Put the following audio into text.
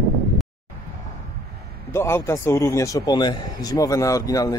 Do auta są również opony zimowe na oryginalnych